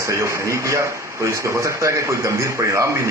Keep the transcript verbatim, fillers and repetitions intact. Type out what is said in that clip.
सहयोग नहीं किया तो इसके हो सकता है कि कोई गंभीर परिणाम भी।